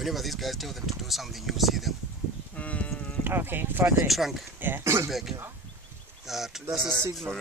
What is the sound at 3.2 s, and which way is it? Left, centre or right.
Speech, right.